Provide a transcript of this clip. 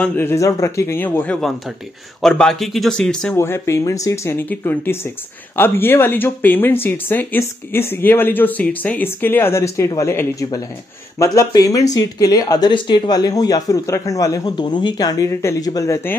Reserve रखी गई है वो है 130 और बाकी की जो सीट्स हैं वो है पेमेंट सीट्स यानी कि 26। अब ये वाली जो पेमेंट सीट्स हैं ये वाली जो सीट्स हैं इसके लिए अदर स्टेट वाले एलिजिबल हैं। मतलब पेमेंट सीट के लिए अदर स्टेट वाले हों या फिर उत्तराखंड वाले हों, दोनों ही कैंडिडेट एलिजिबल रहते हैं।